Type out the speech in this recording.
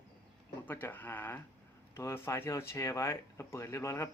มันก็จะหาตัวไฟล์ที่เราแชร์ไว้เราเปิดเรียบร้อยแล้วครับ